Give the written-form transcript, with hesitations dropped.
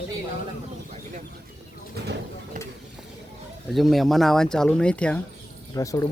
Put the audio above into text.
હજુ મહેમાન આવવાનું ચાલુ નહીં થયા. રસોડું.